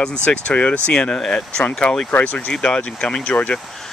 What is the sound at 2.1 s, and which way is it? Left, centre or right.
Speech, left.